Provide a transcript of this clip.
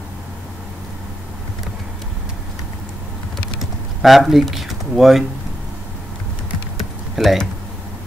Public void play.